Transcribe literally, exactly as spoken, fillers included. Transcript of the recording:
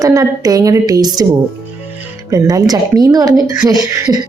തന്നെ ആ തേങ്ങയുടെ ടേസ്റ്റ് പോകും. എന്തായാലും ചട്നി എന്ന് പറഞ്ഞ്.